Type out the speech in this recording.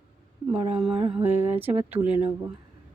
বড়া আমার হয়ে গেছে, এবার তুলে নেব।